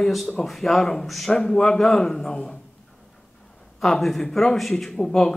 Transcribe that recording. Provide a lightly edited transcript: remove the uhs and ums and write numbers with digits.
Jest ofiarą przebłagalną, aby wyprosić u Boga.